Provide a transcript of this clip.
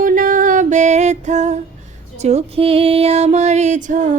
না ব্যথা চোখে আমার।